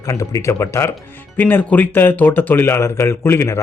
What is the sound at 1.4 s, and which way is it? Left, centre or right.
Speech, left.